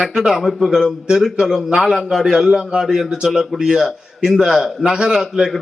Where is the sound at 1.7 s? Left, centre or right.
Centre.